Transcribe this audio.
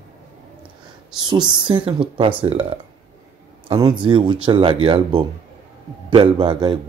Sou 5 an sot pase la, an nou di Rutshelle lage album, bèl bagay.